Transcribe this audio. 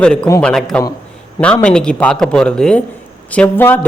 அனைவருக்கும் வணக்கம். நாம் இன்னைக்கு பார்க்க போகிறது செவ்வாய்.